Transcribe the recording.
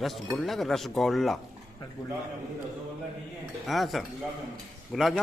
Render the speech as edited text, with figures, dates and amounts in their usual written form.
रसगुल्ला का रसगुल्ला। हाँ सर, गुलाब जामुन।